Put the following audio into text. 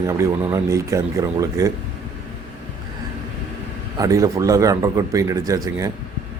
அப்படியே ஒன்று ஒன்றா நீக்கி காமிக்கிறேன் உங்களுக்கு. அடியில் ஃபுல்லாகவே under code paint அடித்தாச்சுங்க.